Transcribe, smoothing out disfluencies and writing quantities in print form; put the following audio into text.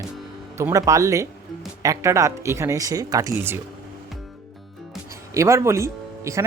তোমরা পারলে একটা রাত এখানে এসে কাটিয়ে যেও। এবার বলি এখানে।